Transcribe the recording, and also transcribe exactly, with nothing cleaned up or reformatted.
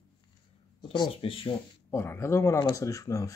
و transmission orale. هذو هما العناصر اللي شفناهم.